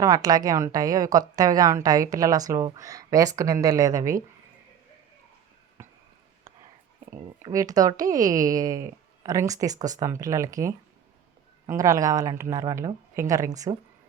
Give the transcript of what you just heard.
అట్లాగే ఉంటాయి. అవి కొత్తవిగా ఉంటాయి. పిల్లలు అసలు వేసుకునిందే లేదు అవి. వీటితోటి రింగ్స్ తీసుకొస్తాం పిల్లలకి. ఉంగరాలు కావాలంటున్నారు వాళ్ళు, ఫింగర్ రింగ్స్.